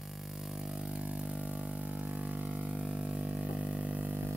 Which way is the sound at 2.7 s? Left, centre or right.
Centre.